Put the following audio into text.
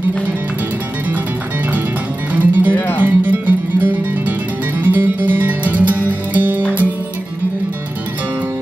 Yeah.